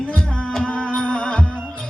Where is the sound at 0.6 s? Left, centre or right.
Left.